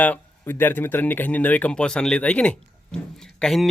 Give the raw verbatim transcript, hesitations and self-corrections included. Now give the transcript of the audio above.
विद्यार्थी मित्रांनी काहींनी नवे कंपास आणलेत आहे की नाही? काहींनी.